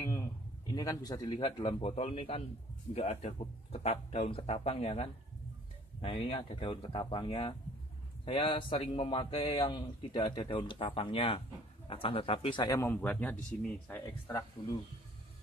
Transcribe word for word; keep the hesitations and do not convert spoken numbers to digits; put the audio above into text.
Ini kan bisa dilihat dalam botol ini kan nggak ada ketap, daun ketapangnya kan. Nah, ini ada daun ketapangnya. Saya sering memakai yang tidak ada daun ketapangnya, akan tetapi saya membuatnya di sini, saya ekstrak dulu.